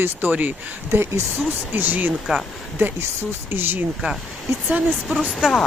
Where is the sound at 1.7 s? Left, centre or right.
Right.